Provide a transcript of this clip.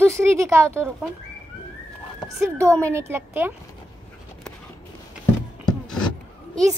दूसरी दिखाओ तो रुको, सिर्फ 2 मिनट लगते हैं। इस।